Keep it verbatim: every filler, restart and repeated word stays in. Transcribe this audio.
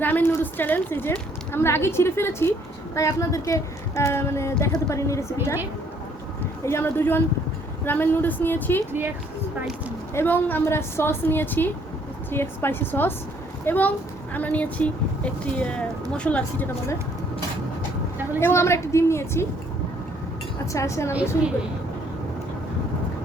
Ramen noodles challenge. এই যে আমরা আগে ছিঁড়ে ফেলেছি, তাই আপনাদেরকে আহ, মানে দেখাতে পারিনি রেসিপিটা। এই যে আমরা দুজন রামেন নুডলস নিয়েছি three x spicy এবং আমরা সস নিয়েছি, three x spicy sauce, এবং আমরা নিয়েছি একটি আহ, মশলা আর কি যেটা বলে, তাহলে এবং আমরা একটি ডিম নিয়েছি। আচ্ছা, আসেন আমরা শুরু করি।